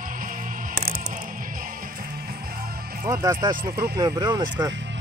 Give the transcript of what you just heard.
Вот достаточно крупное бревнышко.